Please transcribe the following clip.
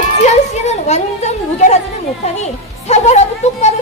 박지현 씨는 완전 무결하지는 못하니 사과라도 똑바로.